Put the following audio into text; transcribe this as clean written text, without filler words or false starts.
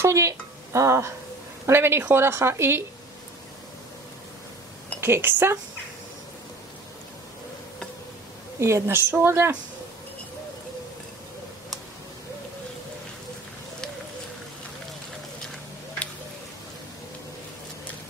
Šolji mlevenih oraha i keksa. Jedna šolja.